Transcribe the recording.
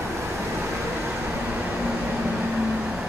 (no speech)